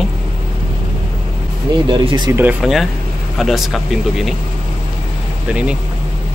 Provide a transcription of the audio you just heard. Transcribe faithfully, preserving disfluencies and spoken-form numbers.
Ini dari sisi drivernya ada sekat pintu gini. Dan ini.